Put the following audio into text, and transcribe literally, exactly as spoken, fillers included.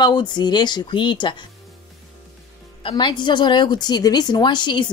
Vaudzire zvekuita. Mai Titi vataurayo kuti the reason why she is.